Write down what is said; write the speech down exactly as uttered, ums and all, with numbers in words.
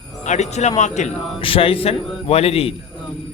അടിച്ചിലമാക്കിൽ Shaison വലരിയിൽ.